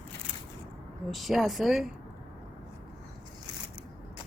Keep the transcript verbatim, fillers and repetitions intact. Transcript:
요 씨앗을.